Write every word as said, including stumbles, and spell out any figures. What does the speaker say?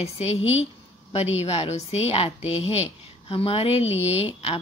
ऐसे ही परिवारों से आते हैं। हमारे लिए।